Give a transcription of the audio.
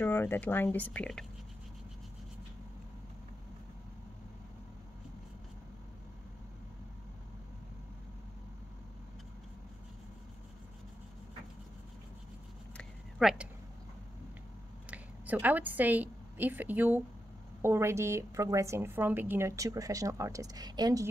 Sure that line disappeared. Right. So I would say if you already progressing from beginner to professional artist and